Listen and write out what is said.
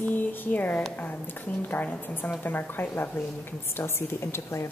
See here the cleaned garnets, and some of them are quite lovely, and you can still see the interplay of